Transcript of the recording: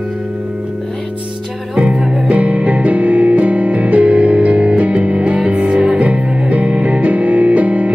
Let's start over. Let's start over.